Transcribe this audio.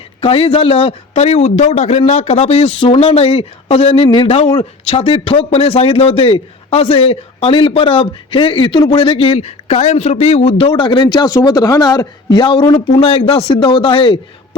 काही झालं तरी उद्धव ठाकरेंना कदापि सोडणार नाही, असे त्यांनी निर्धावून छाती ठोकपणे सांगितले होते. असे अनिल परब हे इथून पुढे देखील कायमस्वरूपी उद्धव ठाकरेंच्या सोबत राहणार यावरून पुन्हा एकदा सिद्ध होत आहे.